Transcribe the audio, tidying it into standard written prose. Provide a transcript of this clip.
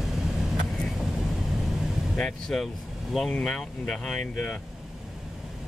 That's Lone Mountain behind.